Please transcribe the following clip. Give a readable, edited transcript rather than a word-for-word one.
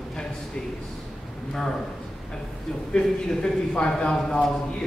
The Penn States, the Marylands, at $50,000 to $55,000 a year.